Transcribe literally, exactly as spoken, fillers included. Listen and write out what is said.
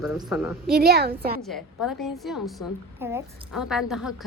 Sana. Gülüyorum sen. Bence bana benziyor musun? Evet. Ama ben daha